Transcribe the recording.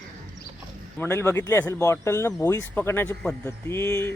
मंडळी, बघितली असेल बॉटलनं बोईस पकडण्याची पद्धती.